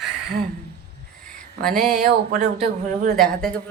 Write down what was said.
মানে এ উপরে উঠে ঘুরে ঘুরে দেখাতে।